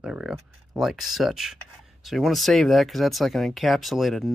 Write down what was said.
There we go. Like such. So you want to save that because that's like an encapsulated